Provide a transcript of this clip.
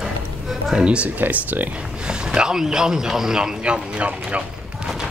It's our new suitcase too. Yum, yum, yum, yum, yum, yum, yum.